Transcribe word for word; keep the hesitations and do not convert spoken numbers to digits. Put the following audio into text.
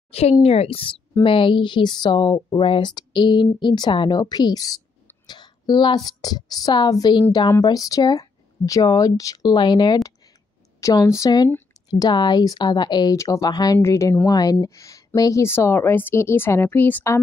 King news. May his soul rest in eternal peace. Last serving Dambuster, George Leonard Johnson, dies at the age of a hundred and one. May his soul rest in eternal peace. Amen.